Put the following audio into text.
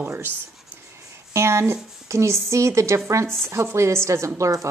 And can you see the difference? Hopefully this doesn't blur if I